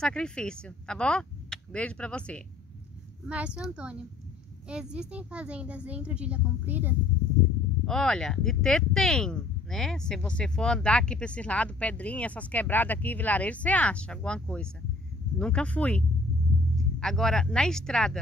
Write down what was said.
Sacrifício, tá bom? Beijo pra você. Márcio Antônio. Existem fazendas dentro de Ilha Comprida? Olha, de ter tem, né? Se você for andar aqui pra esse lado, pedrinha, essas quebradas aqui, vilarejo, você acha alguma coisa. Nunca fui. Agora, na estrada.